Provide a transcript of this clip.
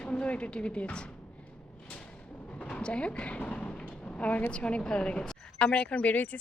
সুন্দর একটা টিভি দিয়েছে। যাই হোক, আমার কাছে অনেক ভালো লেগেছে। আমরা এখন বেরোইছি।